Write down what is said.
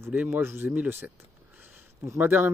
Vous voulez, moi je vous ai mis le 7. Donc ma dernière